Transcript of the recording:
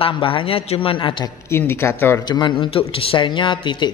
Tambahannya cuman ada indikator, cuman untuk desainnya titik.